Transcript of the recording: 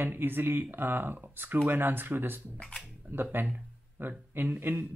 Can easily screw and unscrew the pen. But in